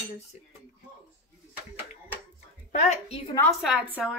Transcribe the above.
Soup. But you can also add celery.